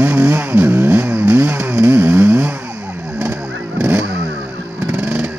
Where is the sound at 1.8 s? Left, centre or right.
Right.